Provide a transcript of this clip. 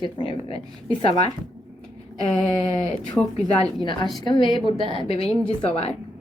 Etmiyor bize. Lisa var. Çok güzel yine aşkım ve burada bebeğim Jisoo var.